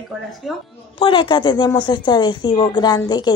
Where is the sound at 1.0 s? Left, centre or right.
Centre.